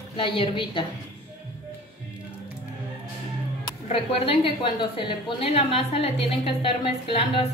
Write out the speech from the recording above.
La hierbita. Recuerden que cuando se le pone la masa le tienen que estar mezclando así.